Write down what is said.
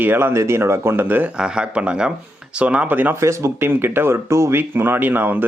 7ஆம் தேதி என்னோட அக்கௌண்ட் வந்து ஹேக் பண்ணாங்க. ஸோ நான் பார்த்தீங்கன்னா ஃபேஸ்புக் டீம் கிட்ட ஒரு 2 வீக் முன்னாடி நான் வந்து